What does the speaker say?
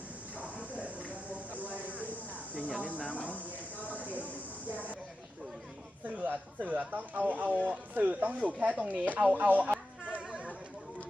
จริงอย่าเล่นน้ำไหม เสือต้องเอาสื่อต้องอยู่แค่ตรงนี้เอา